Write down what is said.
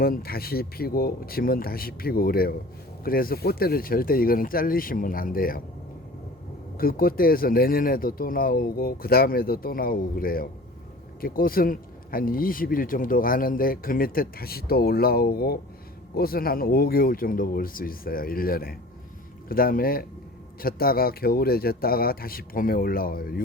다시 피고 지면 다시 피고 그래요. 그래서 꽃대를 절대 이거는 잘리시면 안 돼요. 그 꽃대에서 내년에도 또 나오고 그 다음에도 또 나오고 그래요. 꽃은 한 20일 정도 가는데 그 밑에 다시 또 올라오고 꽃은 한 5개월 정도 볼 수 있어요, 1년에. 그 다음에 졌다가 겨울에 졌다가 다시 봄에 올라와요.